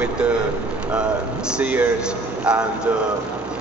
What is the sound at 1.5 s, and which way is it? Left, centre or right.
Speech, centre.